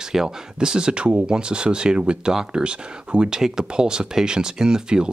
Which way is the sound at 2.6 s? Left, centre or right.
Right.